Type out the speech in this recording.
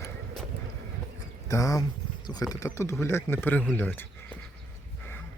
Там. Слухайте, та тут гулять не перегулять.